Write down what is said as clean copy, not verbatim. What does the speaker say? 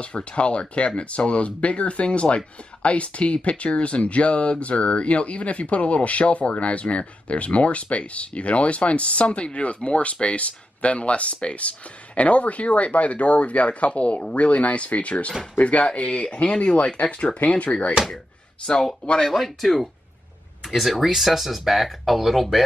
For taller cabinets. So those bigger things like iced tea pitchers and jugs, or, you know, even if you put a little shelf organizer in here, there's more space. You can always find something to do with more space than less space. And over here right by the door, we've got a couple really nice features. We've got a handy like extra pantry right here. So what I like too is it recesses back a little bit.